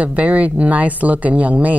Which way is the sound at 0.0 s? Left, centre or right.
Right.